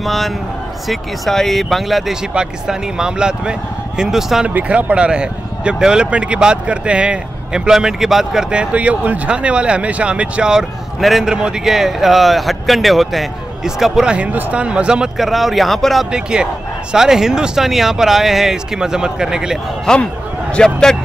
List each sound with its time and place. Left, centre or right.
0.0 s speech: centre
4.6 s speech: centre
16.1 s speech: centre
19.9 s speech: centre